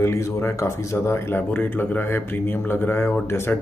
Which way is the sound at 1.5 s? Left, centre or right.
Left.